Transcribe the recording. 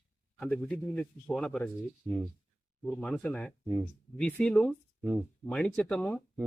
அந்த விடுதியிலுக்கு போன பிறகு ஒரு மனுஷனை விசிலும் மணிச்சத்தமும்.